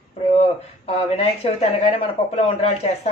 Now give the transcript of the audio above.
ఇప్పుడు వినాయక చవితి అనగానే మన పప్పులో ఉండ్రాలు చేస్తాం.